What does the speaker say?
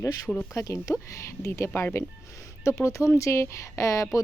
সুরক্ষা কিন্তু দিতে পারবেন। তো প্রথম যে